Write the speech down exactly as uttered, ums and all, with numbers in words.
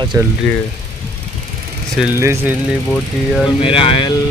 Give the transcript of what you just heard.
चल रही है सिल्ली सिल्ली बोटी। और मेरे आयल।